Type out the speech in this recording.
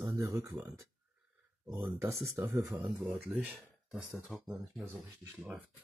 An der Rückwand. Und das ist dafür verantwortlich, dass der Trockner nicht mehr so richtig läuft.